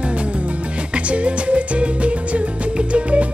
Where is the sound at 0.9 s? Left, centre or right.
Right.